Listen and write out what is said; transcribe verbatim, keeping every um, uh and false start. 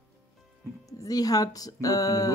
Sie hat Nur keine äh,